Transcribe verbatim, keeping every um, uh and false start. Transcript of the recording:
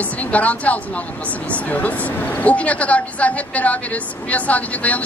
Garanti altına alınmasını istiyoruz. O güne kadar bizler hep beraberiz. Buraya sadece dayanışma